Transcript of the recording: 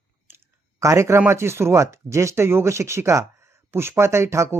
कार्यक्रमाची सुरुवात ज्येष्ठ योग शिक्षिका पुष्पाताई ठाकूर.